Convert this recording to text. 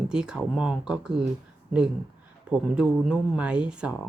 ที่เขามองก็คือ 1. ผมดูนุ่มไหม 2.